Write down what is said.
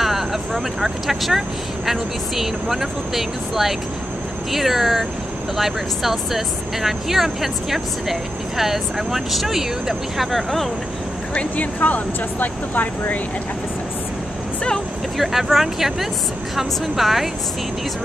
Of Roman architecture, and we'll be seeing wonderful things like the theater, the Library of Celsus, and I'm here on Penn's campus today because I wanted to show you that we have our own Corinthian column, just like the library at Ephesus. So if you're ever on campus, come swing by, see these.